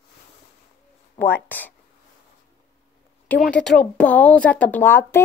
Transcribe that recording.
What? Do you want to throw balls at the blobfish?